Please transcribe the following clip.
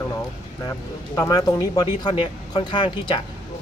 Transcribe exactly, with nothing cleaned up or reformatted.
น้องๆนะครับ ต่อมาตรงนี้ body ท่อนนี้ค่อนข้างที่จะ